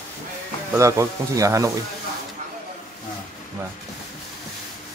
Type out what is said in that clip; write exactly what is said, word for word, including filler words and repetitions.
Bây giờ có công trình ở Hà Nội. À. Vâng.